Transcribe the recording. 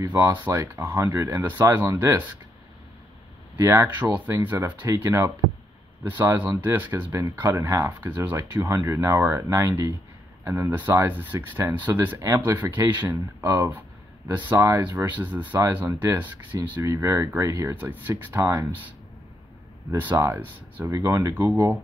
We've lost like 100, and the size on disk, the actual things that have taken up the size on disk has been cut in half, because there's like 200, now we're at 90, and then the size is 610. So this amplification of the size versus the size on disk seems to be very great here. It's like 6 times the size. So if we go into Google,